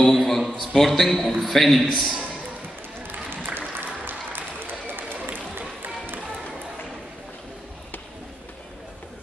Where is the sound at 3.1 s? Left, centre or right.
Right.